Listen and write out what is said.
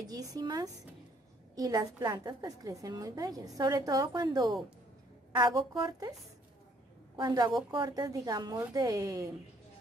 Bellísimas y las plantas pues crecen muy bellas, sobre todo cuando hago cortes, digamos de